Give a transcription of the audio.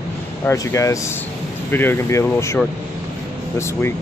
All right, you guys, this video is going to be a little short this week.